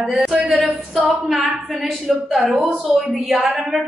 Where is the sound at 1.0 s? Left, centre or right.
Centre.